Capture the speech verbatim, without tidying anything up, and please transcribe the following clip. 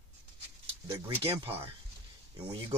The Greek Empire. And when you go